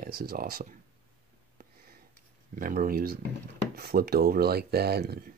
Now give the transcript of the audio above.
This is awesome. Remember when he was flipped over like that? And